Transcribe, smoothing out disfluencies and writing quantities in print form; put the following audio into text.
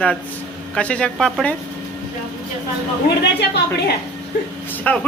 आज कशाच्या पापड्या? उडदाच्या पापड्या. शाबू.